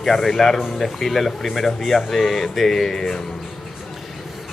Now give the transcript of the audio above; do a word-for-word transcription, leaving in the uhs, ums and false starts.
Que arreglar un desfile los primeros días de, de,